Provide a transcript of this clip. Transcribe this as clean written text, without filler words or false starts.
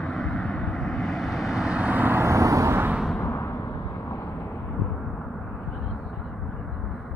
(no speech)